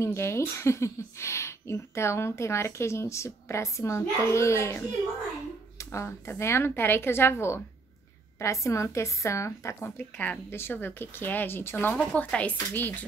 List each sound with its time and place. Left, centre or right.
0.0 s speech: left
9.8 s speech: left
12.0 s speech: centre